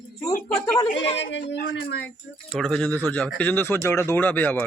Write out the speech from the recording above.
চুপ করতে বলিস। তোরা পেছন দিয়ে সর যা, পেছন দিয়ে সর যা, ওরা দৌড়াবে আবার।